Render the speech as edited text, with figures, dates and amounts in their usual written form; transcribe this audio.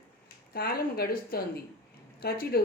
కాలం గడుస్తోంది. కచుడు.